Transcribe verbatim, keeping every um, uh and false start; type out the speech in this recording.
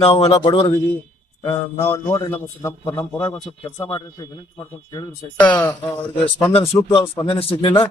ನಾವು ಎಲ್ಲ ಬಡವರಿದ್ದೀವಿ, ಆ, ನಾವು ನೋಡ್ರಿ, ನಮ್ಮ ನಮ್ಮ ನಮ್ಮ ಪರವಾಗಿ ಒಂದ್ ಸ್ವಲ್ಪ ಕೆಲಸ ಮಾಡ್ರಿ ಅಂತ ವಿನಂತಿ ಮಾಡ್ಕೊಂಡು ಕೇಳಿದ್ರು ಸಹಿತ ಆ, ಅವ್ರಿಗೆ ಸ್ಪಂದನೆ, ಸೂಕ್ತವಾದ ಸ್ಪಂದನೆ ಸಿಗ್ಲಿಲ್ಲ.